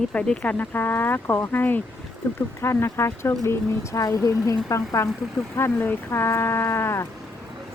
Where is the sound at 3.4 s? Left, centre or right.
Left.